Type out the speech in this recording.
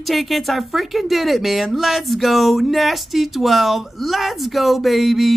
Tickets. I freaking did it, man. Let's go. Nasty 12. Let's go, baby.